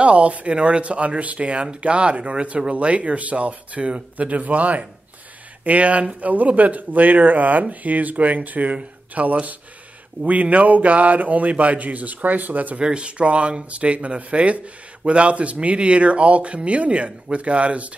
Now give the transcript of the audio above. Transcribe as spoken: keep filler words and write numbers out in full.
In order to understand God, in order to relate yourself to the divine. And a little bit later on, he's going to tell us we know God only by Jesus Christ, so that's a very strong statement of faith. Without this mediator, all communion with God is